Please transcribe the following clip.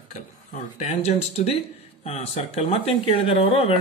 Tangents to the circle. ಮತ್ತೇನು ಕೇಳಿದಾರೆ ಅವರು?